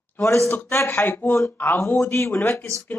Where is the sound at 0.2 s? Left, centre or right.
Left.